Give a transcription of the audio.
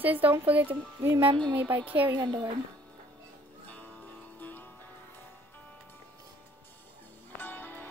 This is Don't Forget to Remember Me by Carrie Underwood.